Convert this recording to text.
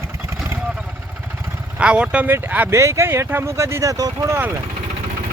આ ઓટોમેટિક, આ બે કઈ હેઠા મૂકી દીધા તો થોડો હાલે.